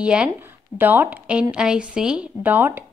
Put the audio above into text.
.nic.